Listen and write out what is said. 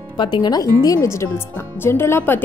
பார்த்தீங்கன்னா Indian vegetables தான். ஜென்ரலாக.